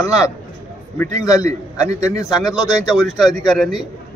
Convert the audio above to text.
जालनात meeting झाली आणि त्यांनी सांगितलं होतं यांच्या वरिष्ठ अधिकाऱ्यांनी.